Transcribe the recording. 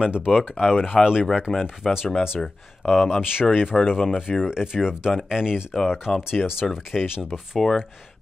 The book, I would highly recommend Professor Messer. I'm sure you've heard of him if you have done any CompTIA certifications before.